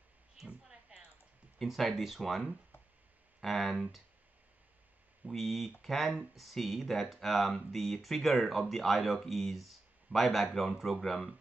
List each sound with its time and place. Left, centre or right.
0.5 s a sound: centre
1.6 s speech: centre
5.3 s speech: centre